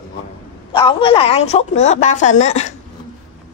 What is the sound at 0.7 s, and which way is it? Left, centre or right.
Speech, centre.